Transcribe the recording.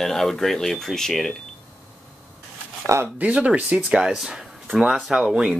Then I would greatly appreciate it. These are the receipts, guys, from last Halloween.